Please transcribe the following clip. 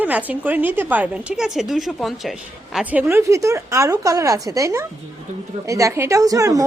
Matching করে নিতে পারবেন, ঠিক আছে? 250। আচ্ছা, এগুলোর ভিতর আরো কালার আছে, তাই না? এই দেখেন, এটা হচ্ছে।